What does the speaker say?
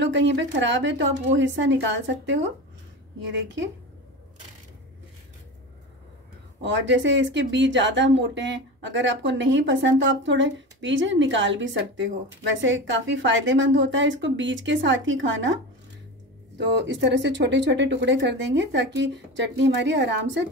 कहीं पे ख़राब है तो आप वो हिस्सा निकाल सकते हो। ये देखिए, और जैसे इसके बीज ज़्यादा मोटे हैं, अगर आपको नहीं पसंद तो आप थोड़े बीज निकाल भी सकते हो। वैसे काफ़ी फ़ायदेमंद होता है इसको बीज के साथ ही खाना। तो इस तरह से छोटे छोटे टुकड़े कर देंगे ताकि चटनी हमारी आराम से।